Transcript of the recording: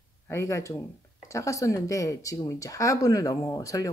아이가 좀 작았었는데 지금 이제 화분을 넘어서려고.